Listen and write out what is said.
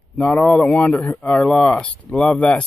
Not all that wander are lost. Love that.